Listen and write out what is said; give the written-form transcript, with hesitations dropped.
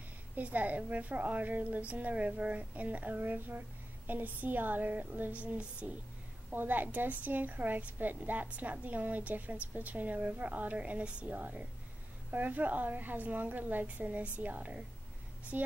Is that a river otter lives in the river and a sea otter lives in the sea. Well, that does seem correct, but that's not the only difference between a river otter and a sea otter. A river otter has longer legs than a sea otter. Sea